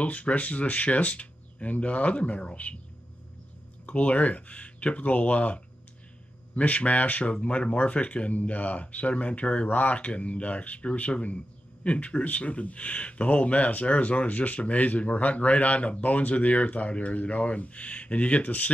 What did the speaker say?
Little stretches of schist and other minerals. Cool area. Typical mishmash of metamorphic and sedimentary rock and extrusive and intrusive and the whole mess. Arizona is just amazing. We're hunting right on the bones of the earth out here, you know, and you get to